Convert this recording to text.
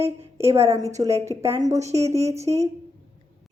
এবার আমি চুলে একটি প্যান বসিয়ে দিয়েছি।